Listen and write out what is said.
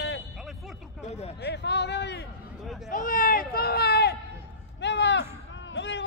Ale furt ruka. Hej, faul, nevadí! Couvej, couvej! Nemá! Dobrý.